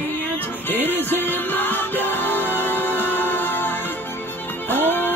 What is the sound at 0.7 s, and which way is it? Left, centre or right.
Music, left.